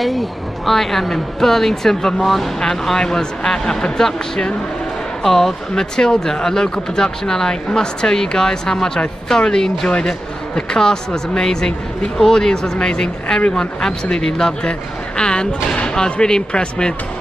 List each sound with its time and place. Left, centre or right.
0.7 s speech: centre
5.2 s speech: centre
5.9 s speech: centre